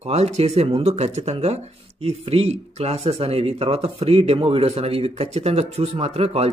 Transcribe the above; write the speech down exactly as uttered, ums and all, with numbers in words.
Call చేసే ముందు ఖచ్చితంగా ఈ ఫ్రీ క్లాసెస్ అనేవి, తర్వాత free demo videos అనేవి, ఇవి ఖచ్చితంగా చూసి మాత్రమే కాల్.